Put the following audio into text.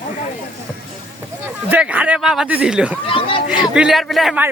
যে ঘাড়ে পা বাঁধি দিল, প্লেয়ার প্লেয়ার।